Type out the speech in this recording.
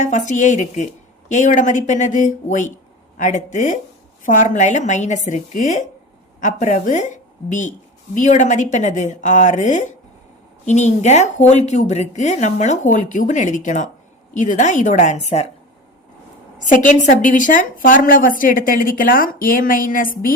First ஏ இருக்கு. ஏயோட மதிப்பு என்னது? ஒய். அடுத்து ஃபார்முலாயில மைனஸ் இருக்கு. அப்புறவு பி. பியோட மதிப்பு என்னது? 6. இனி இங்க ஹோல் கியூப் இருக்கு. நம்மளும் ஹோல் கியூப்னு எழுதிக்கணும். இதுதான் இதோட answer. Second subdivision formula first எடுத்து எழுதிக்கலாம். A minus B.